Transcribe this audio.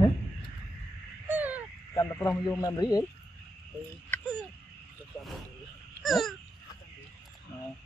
ចាំតែប្រុសមកយក memory អី? ចាំ។